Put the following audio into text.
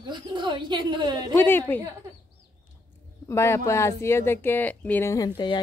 Lleno de arena. Pues. Vaya, pues así es de que, miren, gente, ya.